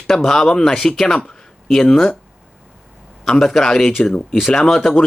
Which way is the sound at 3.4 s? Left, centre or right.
Centre.